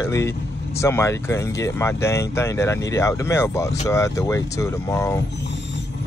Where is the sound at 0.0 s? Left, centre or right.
Centre.